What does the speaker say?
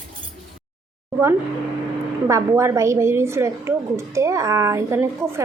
বাবু আর by বাইর হয়েছিল একটু ঘুরতে, আর এখানে খুব।